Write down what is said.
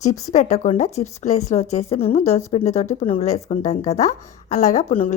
Chips పెట్టకుండా chips ప్లేస్లో వచ్చేసి మేము దోసపిండితోటి పునుగులు వేసుకుంటాం కదా, అలాగా పునుగులు.